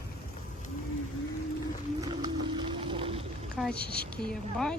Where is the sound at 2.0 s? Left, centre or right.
Centre.